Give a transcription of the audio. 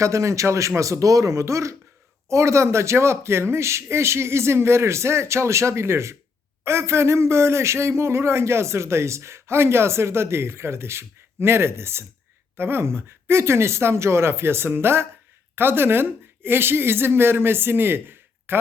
Kadının çalışması doğru mudur? Oradan da cevap gelmiş, eşi izin verirse çalışabilir. Efendim böyle şey mi olur, hangi asırdayız? Hangi asırda değil kardeşim. Neredesin? Tamam mı? Bütün İslam coğrafyasında kadının eşi izin vermesini